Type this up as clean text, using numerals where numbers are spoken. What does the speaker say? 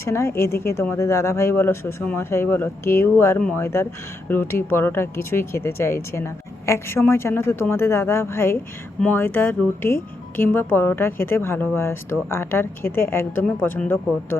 না। এদিকে তোমাদের দাদাভাই বলো, শ্বশুরমশাই বলো, কেউ আর ময়দার রুটি পরোটা কিছুই খেতে চাইছে না। এক সময় জানো তো তোমাদের দাদাভাই ময়দার রুটি কিংবা পরোটা খেতে ভালোবাসতো, আটার খেতে একদমই পছন্দ করতো।